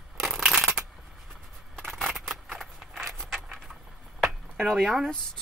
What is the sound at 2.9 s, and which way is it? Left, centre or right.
Keys jangling, centre.